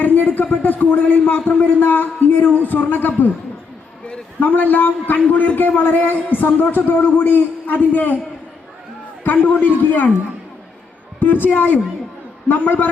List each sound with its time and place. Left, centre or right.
0.0 s a sound: left
1.5 s a man's voice: left
9.2 s speech: left
11.2 s speech: left